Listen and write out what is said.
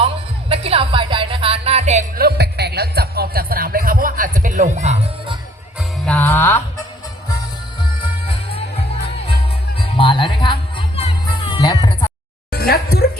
นักกีฬาฝ่ายใดนะคะ หน้าแดงเริ่มแปลกๆ แล้วจับออกจากสนามเลยค่ะ เพราะว่าอาจจะเป็นลมค่ะ นะ มาแล้วนะคะ และประชานักธุรกิจ